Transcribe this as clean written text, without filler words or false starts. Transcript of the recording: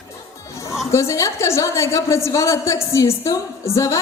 Козенятка Жанна, яка працювала таксістом,